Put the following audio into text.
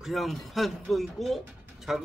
그냥 팔 수도 있고.